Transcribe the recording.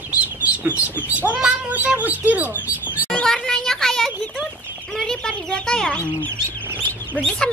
Oh, mamutnya putih loh. Warnanya kayak gitu mirip variegata ya. Berarti.